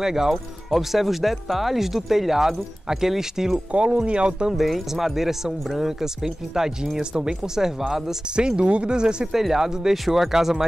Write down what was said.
Legal. Observe os detalhes do telhado, aquele estilo colonial também. As madeiras são brancas, bem pintadinhas, estão bem conservadas. Sem dúvidas, esse telhado deixou a casa mais